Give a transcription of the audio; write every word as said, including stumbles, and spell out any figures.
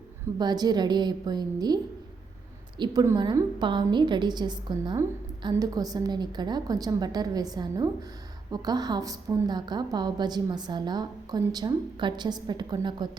Bhaji ready అయిపోయింది. ఇప్పుడు మనం పావుని రెడీ చేసుకుందాం. అందుకోసం నేను ఇక్కడ కొంచెం బటర్ వేసాను. ఒక హాఫ్ స్పూన్ దాకా పావు బాజీ మసాలా, కొంచెం కట్ చేసి పెట్టుకున్న కొత్తిమీర.